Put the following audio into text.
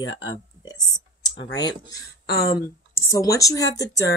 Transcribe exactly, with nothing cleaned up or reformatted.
Of this. All right. Um, so once you have the dirt,